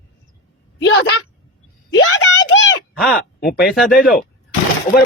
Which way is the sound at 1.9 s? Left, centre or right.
Left.